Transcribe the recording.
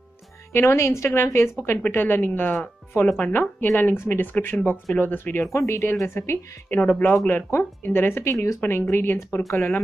என்னை வந்து Instagram, Facebook and ட்விட்டரில் நீங்கள் ஃபாலோ பண்ணலாம். எல்லா லிங்க்ஸுமே description box below this video இருக்கும். டீட்டெயில் ரெசிபி என்னோட பிளாக்ல இருக்கும். இந்த ரெசிபியில் யூஸ் பண்ண இன்க்ரீடியன்ஸ் பொருட்கள் எல்லாம்.